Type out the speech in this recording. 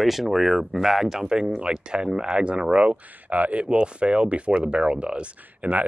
Where you're mag dumping like 10 mags in a row, it will fail before the barrel does. And that